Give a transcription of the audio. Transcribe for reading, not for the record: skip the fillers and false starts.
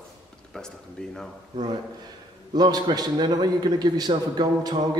The best I can be now. Right. Last question then, are you going to give yourself a goal target?